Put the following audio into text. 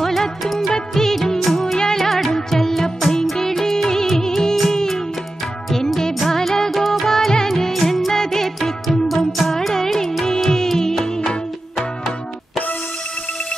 ഓലത്തുമ്പത്തിരുന്നൂയലാടും ചെല്ലപ്പൈങ്കിളി, എന്റെ ബാലഗോപാലന് എണ്ണ തേപ്പിക്കുമ്പം പാടളി.